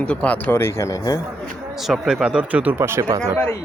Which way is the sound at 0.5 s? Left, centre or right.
Left.